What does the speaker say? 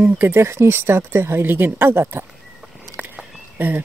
Gedächtnistag der heiligen Agatha.